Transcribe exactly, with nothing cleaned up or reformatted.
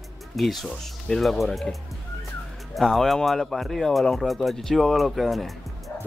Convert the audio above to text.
Guisos. Mírenla por aquí. Ah, hoy vamos a darle para arriba, a darle un rato a Chichi, a ver lo que Daniel.